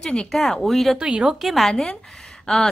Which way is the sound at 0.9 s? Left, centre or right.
Right.